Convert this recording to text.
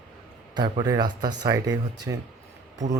তারপরে রাস্তার সাইডে হচ্ছে পুরো।